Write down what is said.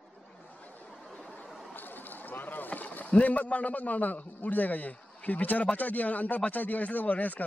नहीं, मत मारना, मत मारना, उड़ जाएगा ये। फिर बेचारा बचा दिया, अंदर बचा दिया, इसलिए वो रेस कर।